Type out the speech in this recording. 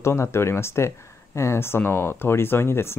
となっておりまして、その通り沿いにです。